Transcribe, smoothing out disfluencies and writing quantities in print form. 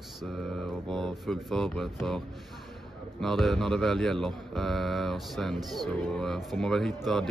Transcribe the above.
Och vara fullt förberedd för när det väl gäller. Och sen så får man väl hitta.